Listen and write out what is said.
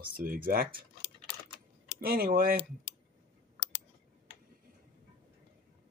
To be exact. Anyway.